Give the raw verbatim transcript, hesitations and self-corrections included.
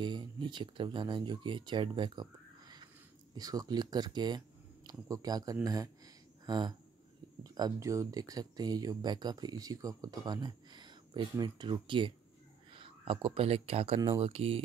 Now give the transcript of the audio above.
नीचे की तरफ जाना है जो कि है चैट बैकअप। इसको क्लिक करके आपको क्या करना है, हाँ आप जो देख सकते हैं जो बैकअप है इसी को आपको दबाना है। एक मिनट रुकिए, आपको पहले क्या करना होगा कि।